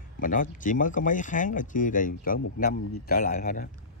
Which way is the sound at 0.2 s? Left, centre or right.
Left.